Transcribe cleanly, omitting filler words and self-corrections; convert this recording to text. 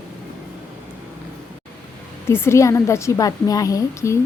तिसरी आनंदाची बातमी आहे की.